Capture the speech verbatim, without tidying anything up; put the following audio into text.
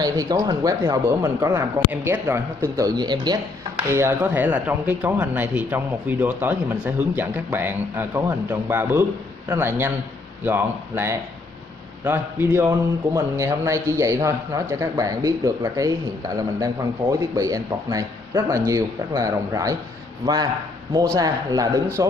Thì cấu hình web thì hồi bữa mình có làm con em ghét rồi, nó tương tự như em ghét. Thì uh, có thể là trong cái cấu hình này thì trong một video tới thì mình sẽ hướng dẫn các bạn uh, cấu hình trong ba bước rất là nhanh, gọn, lẹ. Rồi video của mình ngày hôm nay chỉ vậy thôi, nói cho các bạn biết được là cái hiện tại là mình đang phân phối thiết bị Nport này rất là nhiều, rất là rộng rãi, và Moza là đứng số.